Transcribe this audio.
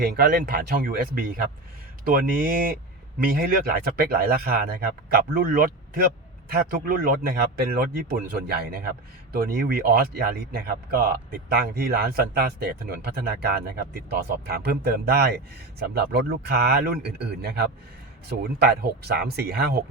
ลงก็เล่นผ่านช่อง USB ครับ ตัวนี้มีให้เลือกหลายสเปคหลายราคานะครับ กับรุ่นรถ แทบทุกรุ่นรถนะครับ เป็นรถญี่ปุ่นส่วนใหญ่นะครับ ตัวนี้ Vios Yaris นะครับ ก็ติดตั้งที่ร้าน Santa State ถนนพัฒนาการนะครับ ติดต่อสอบถามเพิ่มเติมได้สำหรับรถลูกค้ารุ่นอื่นๆนะครับ 0863456